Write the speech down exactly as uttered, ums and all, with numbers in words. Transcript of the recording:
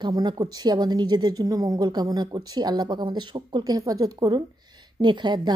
কামনা করছি, আমাদের নিজেদের জন্য মঙ্গল কামনা করছি। আল্লাহ পাক আমাদের সকলকে হেফাজত করুন, নেক হায়াত দান।